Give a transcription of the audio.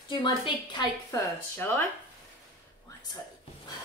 Do my big cake first, shall I? Right, so.